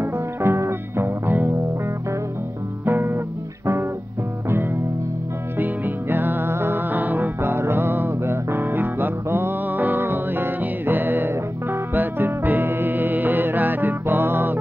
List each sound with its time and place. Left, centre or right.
0.0 s music: right
2.8 s music: right
4.5 s music: right